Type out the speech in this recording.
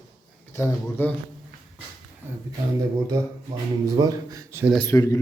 Bir tane burada. Bir tane de burada banyomuz var. Şöyle sürgülü.